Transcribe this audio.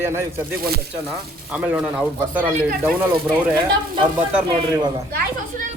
ಇವಾಗ ಸದ್ಯಕ್ಕೆ ಒಂದು ಹಚ್ಚೋಣ, ಆಮೇಲೆ ನೋಡೋಣ. ಅವ್ರು ಬರ್ತಾರೆ ಅಲ್ಲಿ ಡೌನಲ್ಲಿ ಒಬ್ರು ಅವ್ರೆ, ಅವ್ರು ಬರ್ತಾರೆ ನೋಡ್ರಿ ಇವಾಗ. ಗಾಯ್ಸ್.